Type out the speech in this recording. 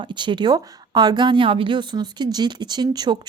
içeriyor. Argan yağı biliyorsunuz ki cilt için çok